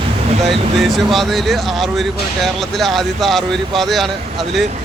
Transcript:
എന്തായാലും ദേശീയപാതയിൽ ആറുവരി, കേരളത്തിലെ ആദ്യത്തെ ആറുവരി പാതയാണ്. അതിൽ